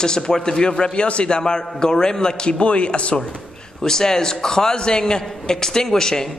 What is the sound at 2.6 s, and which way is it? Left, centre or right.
Speech, left.